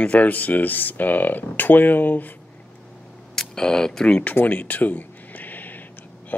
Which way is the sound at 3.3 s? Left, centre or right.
Centre.